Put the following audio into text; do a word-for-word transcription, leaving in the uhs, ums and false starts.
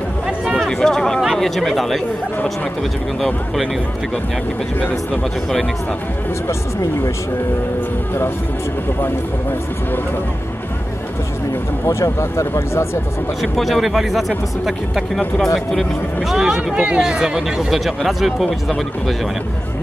Z możliwości walki. Jedziemy dalej, zobaczymy, jak to będzie wyglądało po kolejnych dwóch tygodniach i będziemy decydować o kolejnych startach. Łukasz, co zmieniłeś teraz w tym przygotowaniu w porównaniu z tym, co było rok temu? Co się zmieniło? Ten podział, tak, ta rywalizacja to są takie... Znaczy podział, rywalizacja to są takie, takie naturalne, które myśmy wymyślili, żeby pobudzić zawodników do działania. Raz, żeby pobudzić zawodników do działania.